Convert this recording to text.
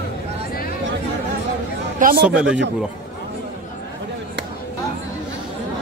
सब मिलेंगे पूरा।